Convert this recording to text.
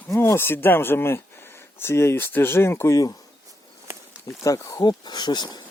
Ну ось ідемо вже ми цією стежинкою. І так хоп, щось.